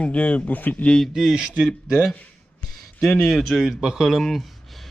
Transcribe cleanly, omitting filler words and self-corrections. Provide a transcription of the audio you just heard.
Şimdi bu filtreyi değiştirip de deneyeceğiz bakalım.